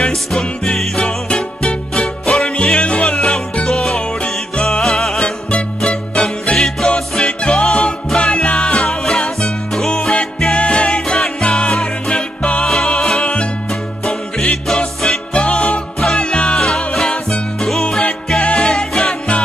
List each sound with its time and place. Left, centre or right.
0.1 s music: centre
4.8 s music: centre
12.6 s music: centre
12.9 s music: centre
14.0 s music: centre
16.5 s music: centre